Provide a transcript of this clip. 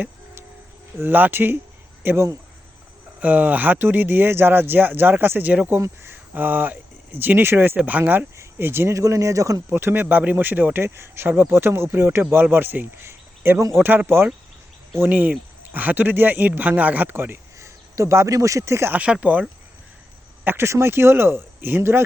লাঠি এবং হাতুড়ি দিয়ে যার কাছে যেরকম জিনিস রয়েছে ভাঙার, এই জিনিসগুলো নিয়ে যখন প্রথমে বাবরি মসজিদে ওঠে, সর্বপ্রথম উপরে ওঠে বলবর সিং এবং ওঠার পর উনি হাতুড়ি দিয়ে ইট ভাঙা আঘাত করে। তো বাবরি মসজিদ থেকে আসার পর একটা সময় কি হলো, হিন্দুরা।